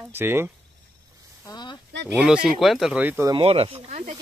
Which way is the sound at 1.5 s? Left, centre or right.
Left.